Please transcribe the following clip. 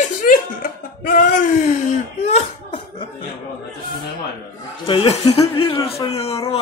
Да не, бро, ну это же нормально. Да я вижу, что ненормально.